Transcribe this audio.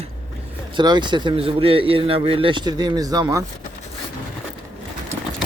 Trafik setimizi buraya yerine yerleştirdiğimiz zaman.